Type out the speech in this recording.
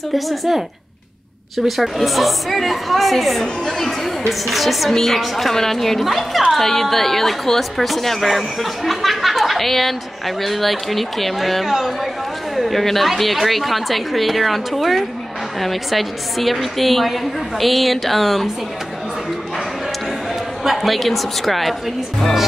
This is it. Should we start? This is just me coming on here to tell you that you're the coolest person ever. And I really like your new camera. You're gonna be a great content creator on tour. I'm excited to see everything. And like and subscribe.